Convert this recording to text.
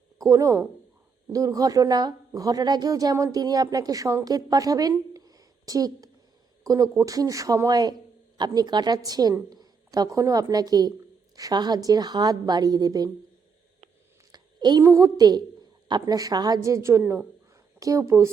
কোনো দুর্ঘটনা ঘটার আগেও যেমন তিনি আপনাকে সংকেত পাঠাবেন, ঠিক কোনো কঠিন সময় আপনি কাটাচ্ছেন তখনও আপনাকে সাহায্যের হাত বাড়িয়ে দেবেন। এই মুহূর্তে আপনার সাহায্যের জন্য কেউ প্রস্তুত।